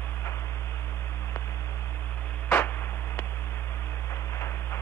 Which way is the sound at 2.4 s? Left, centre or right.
Left.